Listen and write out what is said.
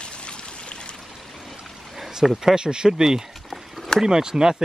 So the pressure should be pretty much nothing.